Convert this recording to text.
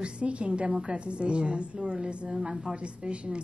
Seeking democratization and pluralism and participation in